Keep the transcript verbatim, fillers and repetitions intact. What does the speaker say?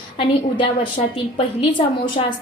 आणि उद्या वर्षातील पहिलीच अमावस्या.